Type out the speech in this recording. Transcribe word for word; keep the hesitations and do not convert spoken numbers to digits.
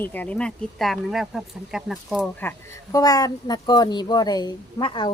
นี่ก็เลยมาติดตามนังเล่าความฝันกับนักกอค่ะ เพราะว่านักกอนี่บ่ได้มาเอา